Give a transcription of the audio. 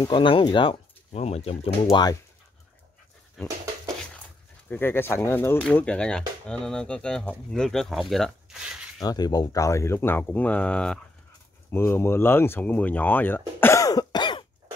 Có nắng gì đó mà trời mưa hoài. Cái sân nó ướt ướt kìa cả nhà, nó có cái hột, nước rất hột vậy đó. Đó thì bầu trời thì lúc nào cũng mưa lớn xong cái mưa nhỏ vậy đó.